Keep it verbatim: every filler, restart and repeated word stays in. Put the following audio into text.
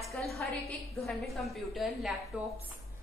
आजकल हर एक एक घर में कंप्यूटर, लैपटॉप्स।